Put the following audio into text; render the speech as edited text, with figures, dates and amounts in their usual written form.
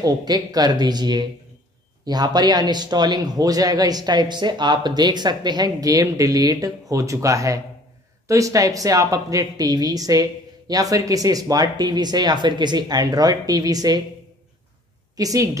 Okay कर दीजिए। यहाँ पर ये अनइंस्टॉलिंग हो जाएगा। इस टाइप से आप देख सकते हैं गेम डिलीट हो चुका है। तो इस टाइप से आप अपने टीवी से या फिर किसी स्मार्ट टीवी से या फिर किसी एंड्रॉयड टीवी से किसी